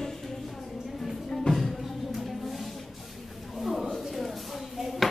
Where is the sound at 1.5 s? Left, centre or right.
Centre.